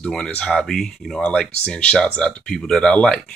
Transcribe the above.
Doing this hobby, you know, I like to send shouts out to people that I like.